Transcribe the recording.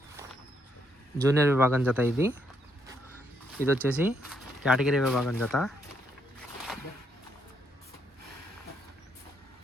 Junior విభాగం జత ఇది. ఇది వచ్చేసి కేటగిరీ విభాగం జత.